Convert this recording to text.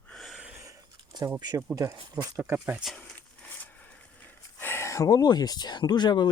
Це взагалі буде просто капець. Вологість дуже велика.